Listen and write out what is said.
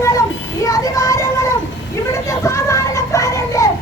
ഈ അധികാരങ്ങളും ഇവിടുത്തെ സാധാരണക്കാരന്റെ.